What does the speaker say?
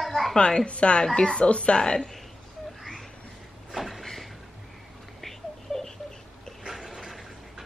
Cry, sad, be so sad.